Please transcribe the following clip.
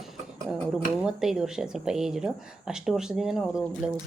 ಅವರು 35 ವರ್ಷ ಸ್ವಲ್ಪ ಏಜ್ಡು, ಅಷ್ಟು ವರ್ಷದಿಂದನೂ ಅವರು ಬ್ಲೌಸ್.